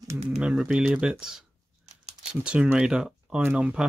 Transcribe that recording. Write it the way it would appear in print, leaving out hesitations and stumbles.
Memorabilia bits. Some Tomb Raider iron-on.